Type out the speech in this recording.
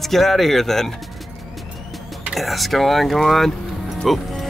Let's get out of here then. Yes, come on, come on. Oh.